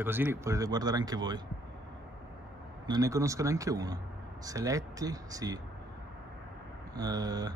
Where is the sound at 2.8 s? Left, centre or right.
Centre.